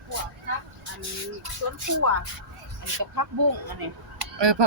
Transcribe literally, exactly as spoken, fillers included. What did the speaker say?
พวกผักอันสวนครัว อันกับผักบุ้งอันนี้ เออ.